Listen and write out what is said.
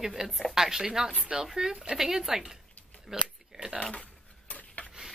If it's actually not spill proof. I think it's like really secure though.